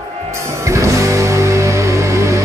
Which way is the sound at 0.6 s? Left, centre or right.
Right.